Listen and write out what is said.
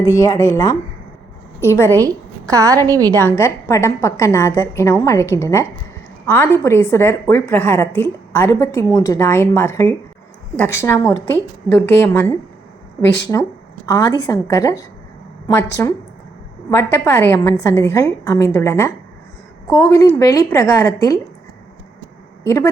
சன்னதியை அடையலாம். இவரை காரணி விடாங்கர், படம்பக்கநாதர் எனவும் அழைக்கின்றனர். ஆதிபுரீஸ்வரர் உள்பிரகாரத்தில் 63 நாயன்மார்கள், தட்சிணாமூர்த்தி, துர்க்கையம்மன், விஷ்ணு, ஆதிசங்கரர் மற்றும் வட்டப்பாறை அம்மன் சன்னதிகள் அமைந்துள்ளன. கோவிலின் வெளிப்பிரகாரத்தில்.